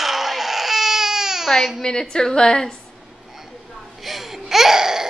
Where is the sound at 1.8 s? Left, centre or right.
Centre.